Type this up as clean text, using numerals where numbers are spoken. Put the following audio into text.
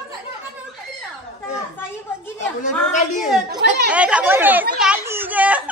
Tak, saya buat gini. Tak boleh dua kali. Eh, tak boleh. Sekali je.